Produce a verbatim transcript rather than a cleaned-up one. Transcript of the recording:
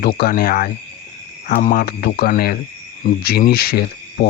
দোকানে আয়, আমার দোকানের জিনিসের।